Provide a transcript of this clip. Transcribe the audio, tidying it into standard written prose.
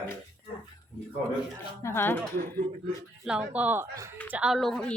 นะคะ เราก็จะเอาลงอีก